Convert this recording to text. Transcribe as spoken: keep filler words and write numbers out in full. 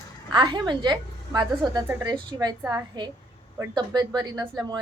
आहे म्हणजे माझा स्वतःचा ड्रेस शिवायचा आहे, पण तब्येत बरी नसल्यामुळे.